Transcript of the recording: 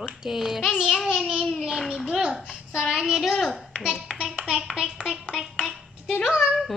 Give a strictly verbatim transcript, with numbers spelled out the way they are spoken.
Oke. Leni ya, Leni, Leni dulu. Suaranya dulu. Tek tek tek tek tek tek tek. Gitu doang.